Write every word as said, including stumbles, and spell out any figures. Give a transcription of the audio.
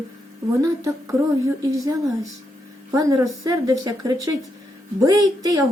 Вона так кров'ю і взялась. Пан розсердився, кричить: "Бийте його!"